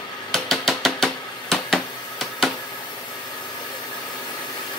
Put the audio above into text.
(no speech)